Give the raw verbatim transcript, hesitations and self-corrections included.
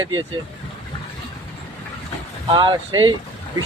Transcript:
দিয়েছে। আর সেই।